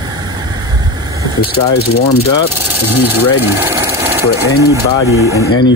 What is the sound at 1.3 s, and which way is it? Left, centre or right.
Speech, left.